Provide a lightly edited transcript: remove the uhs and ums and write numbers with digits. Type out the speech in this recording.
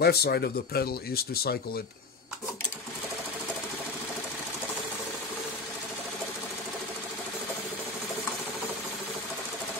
Left side of the pedal is to cycle it.